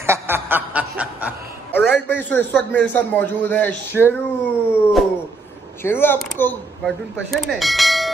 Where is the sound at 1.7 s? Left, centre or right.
Centre.